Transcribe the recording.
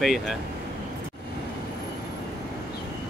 碑嚇。